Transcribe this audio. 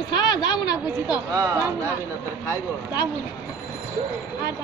হ্যাঁ, যাবো না কইছি তো। যাবো না। যাবি না, তোর খাইবো। যাবো না। আর।